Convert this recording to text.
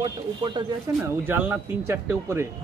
উপরটা যে আছে না, ও জানলা 3-4টে উপরে।